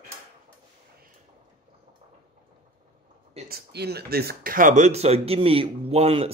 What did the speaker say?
It's in this cupboard, so give me 1